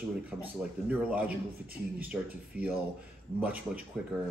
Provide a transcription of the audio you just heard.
When it comes to like the neurological fatigue, you start to feel much, much quicker.